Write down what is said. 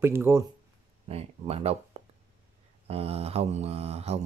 Pink Gold. Này, bảng độc hồng.